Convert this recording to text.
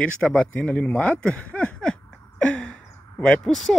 Ele está batendo ali no mato. Vai pro sol.